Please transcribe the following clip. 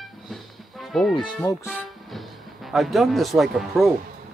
Holy smokes. I've done this like a pro.